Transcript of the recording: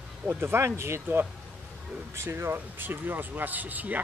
Od Wandzi przywiozła.